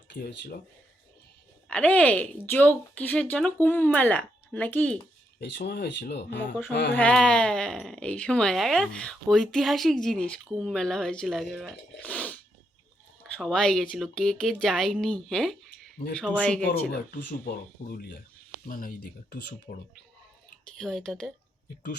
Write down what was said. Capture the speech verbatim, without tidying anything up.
কি হয়েছিল? আরে যোগ কিসের জন্য, কুম্ভ মেলা নাকি? এই সময় হয়েছিল, হ্যাঁ, মকর সংক্রান্তি, হ্যাঁ, এই সময় এক ঐতিহাসিক জিনিস কুম্ভ মেলা হয়েছিল আগেরবার, সবাই গেছিল, কে কে যায়নি? হ্যাঁ, সবাই গেছিল। টুসু পরব হয়, টুসু পরব পুরুলিয়া, মানে এইদিকে টুসু পরব। কি হয় তাতে? এই টুসু।